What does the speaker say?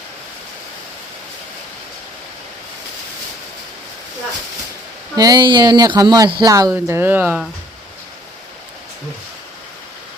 Ê, nè khám mà lao nữa.